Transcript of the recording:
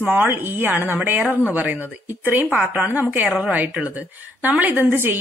Small E ആണ് നമ്മുടെ error എന്ന് പറയുന്നത്. ഇത്രയും പാർട്ടാണ് നമുക്ക് എറർ ആയിട്ടുള്ളത്. നമ്മൾ ഇതെന്ത് ചെയ്യും?